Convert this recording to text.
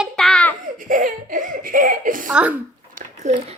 아. 그.